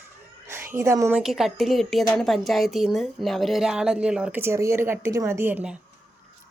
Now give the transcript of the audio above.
ഇത് അമ്മൂമ്മയ്ക്ക് കട്ടിൽ കിട്ടിയതാണ് പഞ്ചായത്തിൽ നിന്ന്. പിന്നെ അവരൊരാളല്ലേ ഉള്ളൂ, അവർക്ക് ചെറിയൊരു കട്ടിൽ മതിയല്ല.